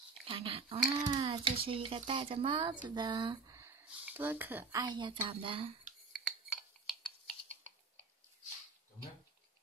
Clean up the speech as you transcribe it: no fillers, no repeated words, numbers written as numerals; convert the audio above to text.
看看，哇，这是一个戴着帽子的，多可爱呀，长得。